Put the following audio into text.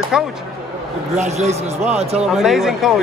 Coach. Congratulations as well. I tell him amazing coach.